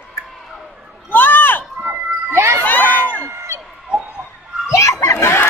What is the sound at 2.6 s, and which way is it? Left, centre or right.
Crowd, left.